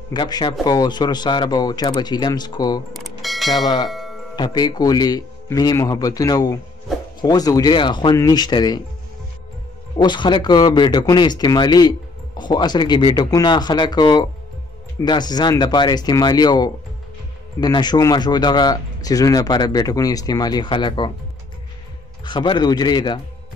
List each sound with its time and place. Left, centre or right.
0.1 s speech: centre
3.0 s a sound: centre
3.5 s speech: centre
3.9 s music: centre
4.4 s speech: centre
9.9 s speech: centre
22.2 s speech: centre